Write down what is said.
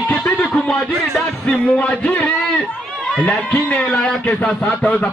Ikibidi kumwajiri Daxi muajiri, lakini hela yake sasa hataweza.